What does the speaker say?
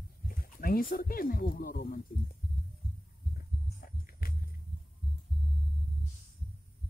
Nang ngisor kene wong loro mancing.